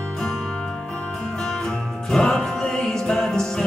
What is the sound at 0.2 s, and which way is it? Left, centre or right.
Music, centre.